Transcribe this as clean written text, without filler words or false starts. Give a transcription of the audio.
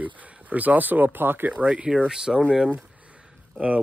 There's also a pocket right here sewn in.